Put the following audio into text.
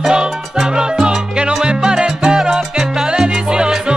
Son sabroso. Que no me pare el coro, que está delicioso.